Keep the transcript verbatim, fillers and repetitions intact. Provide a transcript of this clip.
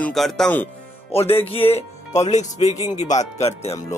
करता हूं। और देखिए, पब्लिक स्पीकिंग की बात करते हैं हम लोग।